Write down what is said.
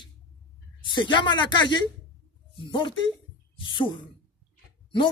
Se llama la calle Norte-Sur.